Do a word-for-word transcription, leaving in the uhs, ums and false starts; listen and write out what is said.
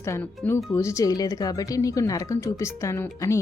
నువ్వు పూజ చేయలేదు కాబట్టి నీకు నరకం చూపిస్తాను అని.